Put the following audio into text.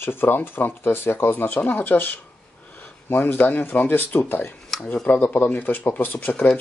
Czy front? Front to jest jako oznaczone, chociaż moim zdaniem front jest tutaj. Także prawdopodobnie ktoś po prostu przekręcił.